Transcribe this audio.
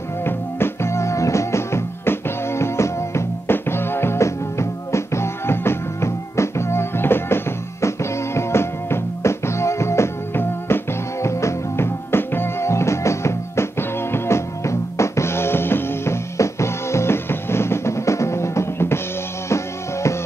(no speech)